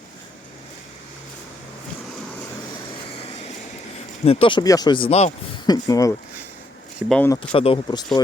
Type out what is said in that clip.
Не то, щоб я щось знав, ну, але хіба вона така довго простоїть?